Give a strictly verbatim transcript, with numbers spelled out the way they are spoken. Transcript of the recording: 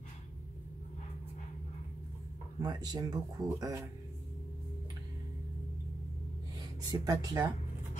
Moi, j'aime beaucoup euh, ces pâtes-là.